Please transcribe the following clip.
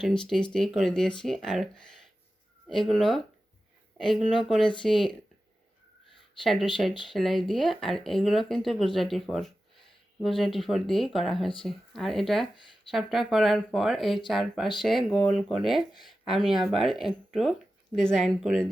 Stitch দিয়ে করে দিয়েছি। আর এগুলো এগুলো করেছি শ্যাডো শেড সেলাই দিয়ে। আর এগুলো কিন্তু গুজরাটি ফোর দিয়েই করা হয়েছে। আর এটা সবটা করার পর এই চারপাশে গোল করে আমি আবার একটু ডিজাইন করে।